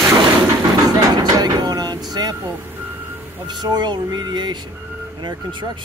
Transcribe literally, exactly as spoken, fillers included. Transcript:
Construction site going on, sample of soil remediation. And our construction